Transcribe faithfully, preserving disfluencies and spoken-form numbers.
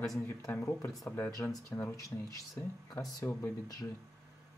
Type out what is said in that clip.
Магазин виптайм точка ру представляет женские наручные часы Casio Baby G.